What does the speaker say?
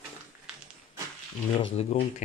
Мерзлый грунт.